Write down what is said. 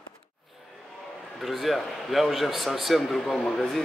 Друзья, я уже в совсем другом магазине.